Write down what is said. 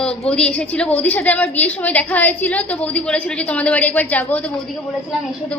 বৌদি এসেছিল, বৌদির সাথে আমার বিয়ের সময় দেখা হয়েছিল। তো বৌদি বলেছিল যে তোমাদের বাড়ি একবার যাবো, তো বৌদিকে বলেছিলাম এসো। তো।